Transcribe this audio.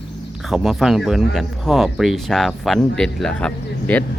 เขามาฟังเบิ่งกันพ่อปรีชาฝันเด็ดล่ะครับ เด็ด